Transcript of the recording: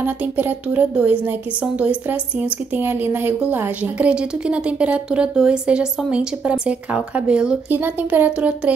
Na temperatura 2, né, que são dois tracinhos que tem ali na regulagem. Acredito que na temperatura 2 seja somente para secar o cabelo e na temperatura 3